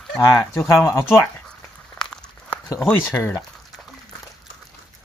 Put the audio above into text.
哎，就看往上拽，可会吃了。